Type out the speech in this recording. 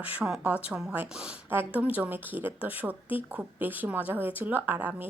অছম হয়, একদম জমে ক্ষীরে। তো সত্যি খুব বেশি মজা হয়েছিল। আর আমি।